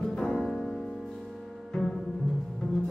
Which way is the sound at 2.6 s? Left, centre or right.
Centre.